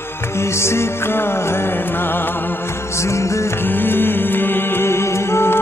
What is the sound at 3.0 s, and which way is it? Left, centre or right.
Music, left.